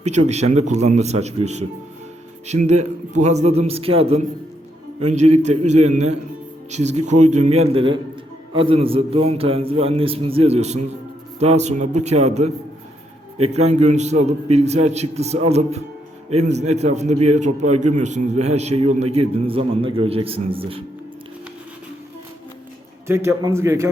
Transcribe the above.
Birçok işlemde kullanılır saç büyüsü. Şimdi bu hazırladığımız kağıdın öncelikle üzerine çizgi koyduğum yerlere adınızı, doğum tarihinizi ve anne isminizi yazıyorsunuz. Daha sonra bu kağıdı ekran görüntüsü alıp bilgisayar çıktısı alıp evinizin etrafında bir yere toprağa gömüyorsunuz ve her şey yoluna girdiğiniz zamanla göreceksinizdir. Tek yapmanız gereken